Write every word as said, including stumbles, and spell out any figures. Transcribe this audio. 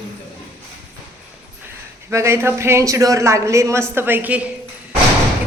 बघा, इथं French door लागले मस्तपैकी.